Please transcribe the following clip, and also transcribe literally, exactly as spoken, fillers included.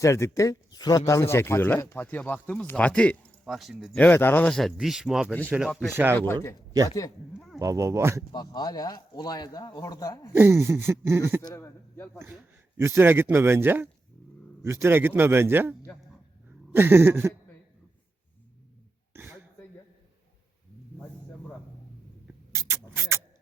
Gösterdikte suratlarını çekiyorlar. Mesela Patiye, patiye baktığımız zaman. Pati. Bak şimdi diş, Evet arkadaşlar, diş muhabbeti diş şöyle ışığa koy. muhabbeti, gel Pati. Gel. Pati. Baba baba. Bak hala olaya da orada. Gösteremedim. Gel Pati. Üstüne gitme bence. Üstüne gitme bence. Gel. Etmeyin. Hadi sen gel. Hadi sen bırak. Pati.